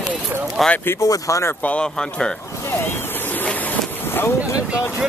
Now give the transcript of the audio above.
All right, people with Hunter, follow Hunter.